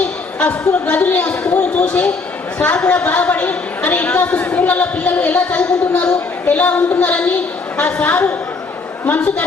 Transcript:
ఆ స్కూల్ గదుల్ని, ఆ స్కూల్ చూసి సార్ కూడా బాధపడి, అరే ఇంకా స్కూళ్ళల్లో పిల్లలు ఎలా చదువుకుంటున్నారు, ఎలా ఉంటున్నారని ఆ సారు మనసు.